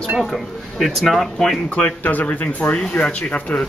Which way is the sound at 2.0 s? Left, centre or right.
Left.